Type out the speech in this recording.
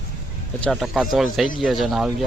50% તોલ થઈ ગયો છે અને હાલ જો.